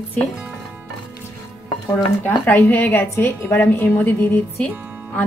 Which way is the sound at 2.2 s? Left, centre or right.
Left.